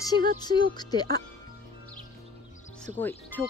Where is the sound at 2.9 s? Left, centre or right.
Centre.